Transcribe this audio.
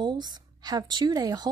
Have chewed a